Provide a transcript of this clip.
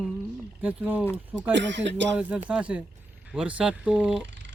ખેતરો સુકાઈ પછી જ વાવેતર થશે. વરસાદ તો.